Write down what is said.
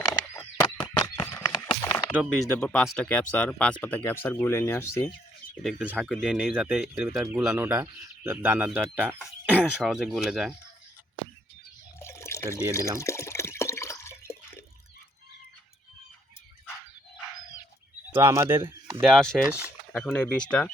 বিষ দেবো 5টা ক্যাপসার, 5 পাতা ক্যাপসার গুলে নিয়ে আসছি। এটা একটু ঝাঁকি দিয়ে নেই যাতে এর ভিতর গুলানোটা, দানাদারটা সহজে গুলে যায়। এটা দিয়ে দিলাম। তো আমাদের দেওয়া শেষ। এখন এই বিষটা।